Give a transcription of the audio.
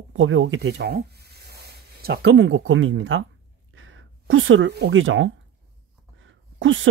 보배 옥이 되죠. 자, 검은국 검입니다. 구슬을 옥이죠.